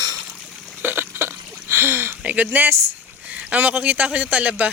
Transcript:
My goodness. Ang makikita ko yung talaba.